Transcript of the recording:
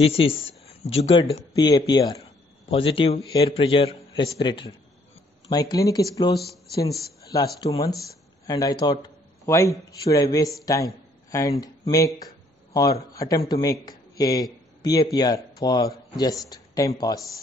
This is Jugaad PAPR, Positive Air Pressure Respirator. My clinic is closed since last 2 months and I thought, why should I waste time and make or attempt to make a PAPR for just time pass?